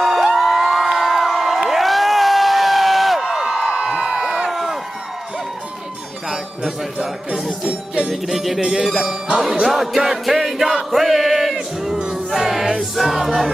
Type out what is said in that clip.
King of Queens.